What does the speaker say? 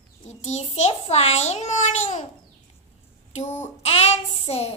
It is a fine morning. Two ants.